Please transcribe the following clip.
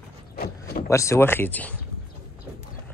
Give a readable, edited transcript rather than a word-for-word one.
ورسې وخیږي.